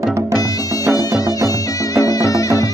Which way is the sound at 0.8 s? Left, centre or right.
Left.